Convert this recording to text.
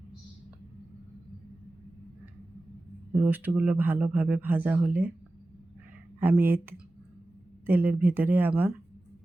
রোস্টগুলো ভালোভাবে ভাজা হলে আমি এই তেলের ভেতরে আবার।